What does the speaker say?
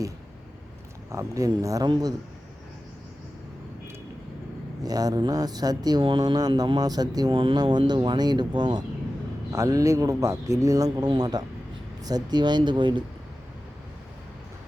அப்படியே நிரம்புது. யாருன்னா சக்தி வேணும்னா, அந்த அம்மா சக்தி வேணும்னா வந்து வணங்கிட்டு போங்க. அள்ளி கொடுப்பா, கிள்ளிலாம் கொடுக்க மாட்டாள். சக்தி வாய்ந்த கோயில்.